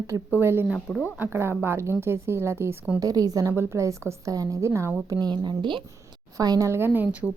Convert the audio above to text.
Trip వెళ్ళినప్పుడు అక్కడ bargain చేసి ఇలా తీసుకుంటే రీజనబుల్ ప్రైస్కి వస్తాయి అనేది నా ఒపీనియన్ అండి. ఫైనల్గా నేను.